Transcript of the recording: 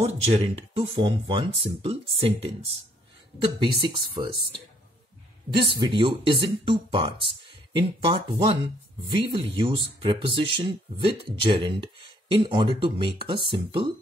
Or gerund to form one simple sentence. The basics first. This video is in two parts. In part 1, we will use preposition with gerund in order to make a simple